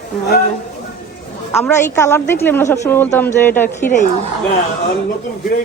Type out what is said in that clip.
আমরা এই কালার দেখলে আমরা সবসময় বলতাম যে এটা ক্ষীরাই। না, নতুন।